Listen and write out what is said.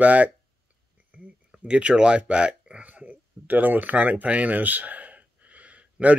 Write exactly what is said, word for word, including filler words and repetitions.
Back. Get your life back. Dealing with chronic pain is no